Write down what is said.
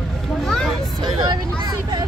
Siren, see better.